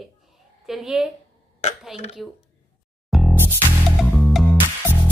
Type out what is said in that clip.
चलिए, thank you.